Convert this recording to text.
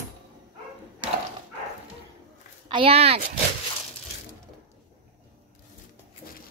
Ayan.